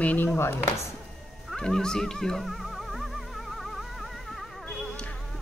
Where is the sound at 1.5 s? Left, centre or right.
Centre.